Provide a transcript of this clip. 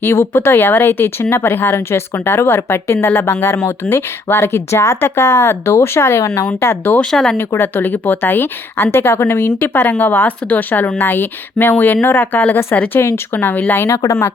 ఈ ఉప్పుతో ఎవరైతే చిన్న పరిహారం చేసుకుంటారో వారు పట్టిందల్లా బంగారం అవుతుంది. వారికి జాతక దోషాలు ఏమన్నా ఉంటే ఆ దోషాలన్నీ కూడా తొలగిపోతాయి. అంతేకాకుండా మీ ఇంటి పరంగా వాస్తు దోషాలు ఉన్నాయి, మేము ఎన్నో రకాలుగా సరిచేయించుకున్నాం ఇల్లు, అయినా కూడా మాకు